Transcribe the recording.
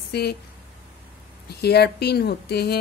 से hair pin होते हैं।